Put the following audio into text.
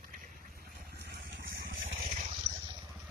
(no speech)